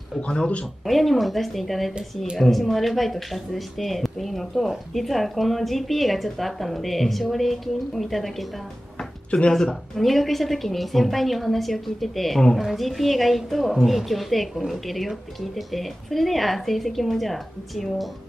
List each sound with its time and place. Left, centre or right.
0.2 s speech: left
0.8 s speech: centre
9.3 s speech: left
9.9 s speech: centre